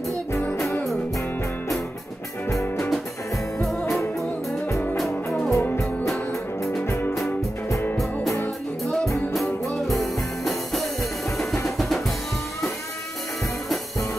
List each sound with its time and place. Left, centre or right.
3.9 s music: centre
5.5 s music: left
8.0 s music: centre